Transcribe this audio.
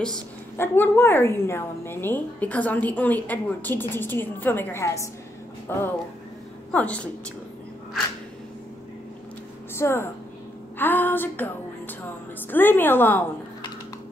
Edward, why are you now a mini? Because I'm the only Edward TTT Studios and Filmmaker has. Oh, I'll just leave it to you. So, how's it going, Thomas? Leave me alone!